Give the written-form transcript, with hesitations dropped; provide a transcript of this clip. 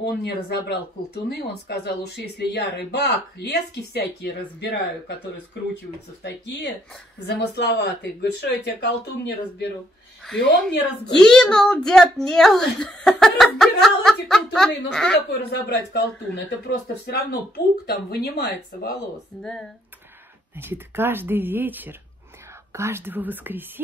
Он не разобрал колтуны, он сказал, уж если я рыбак, лески всякие разбираю, которые скручиваются в такие замысловатые. Говорит, что я тебе колтун не разберу. И он не разбирал. Кинул дед невод. Разбирал эти колтуны. Ну что такое разобрать колтун? Это просто все равно пук там вынимается волос. Да. Значит, каждый вечер, каждого воскресенья.